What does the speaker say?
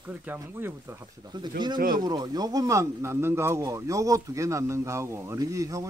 그렇게 하면 위에부터 합시다. 근데 기능적으로 요것만 낳는 거하고 요거 두 개 낳는 거하고 어느 게 효과?